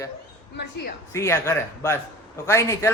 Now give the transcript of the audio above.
સિયા કરે બસ. તો કઈ નહીં, ચલો.